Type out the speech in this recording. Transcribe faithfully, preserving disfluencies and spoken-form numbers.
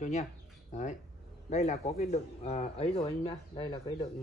Cho nha. Đấy. Đây là có cái đựng à, ấy rồi anh nhá. Đây là cái đựng.